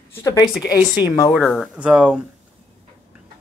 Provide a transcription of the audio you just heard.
It's just a basic AC motor, though.